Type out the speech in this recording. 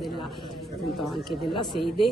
Appunto anche della sede.